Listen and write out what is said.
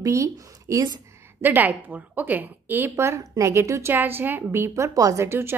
B is the dipole. Okay, A पर negative charge है, B पर पॉजिटिव।